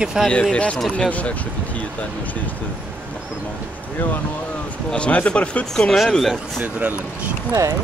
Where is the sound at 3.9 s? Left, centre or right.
Left.